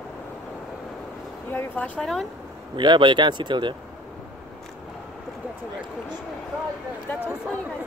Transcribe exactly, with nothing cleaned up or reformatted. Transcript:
You have your flashlight on? Yeah, but you can't see till there. That's also you guys.